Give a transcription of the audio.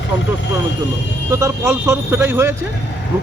সন্তোষ করানোর জন্য। তো তার ফলস্বরূপ সেটাই হয়েছে।